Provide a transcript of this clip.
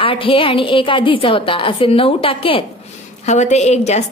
8 हे आणि एक आधीचा होता, असे 9 टाके आहेत. हवं ते एक जास्त.